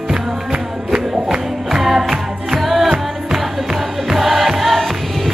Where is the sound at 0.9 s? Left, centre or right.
Right.